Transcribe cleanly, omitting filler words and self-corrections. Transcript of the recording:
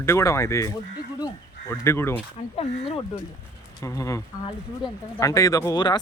ఒడ్డిగూడెం ఇది. ఒడ్డిగూడెం. ఒడ్డిగూడెం అంటే అందరూ ఒడ్డోళ్ళు. వాళ్ళు చూడు ఎంత. అంటే ఇది ఒక ఊరా?